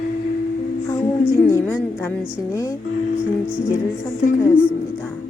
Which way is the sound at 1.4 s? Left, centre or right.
Centre.